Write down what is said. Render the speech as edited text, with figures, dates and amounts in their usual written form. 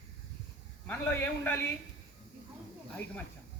మనలో ఏముండాలి? ఐకమత్యం.